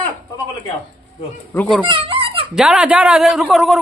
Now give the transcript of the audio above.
पापा को लेके आओ। रुको, रुको। जा रहा, जा रहा, रुको, रुको, रुको।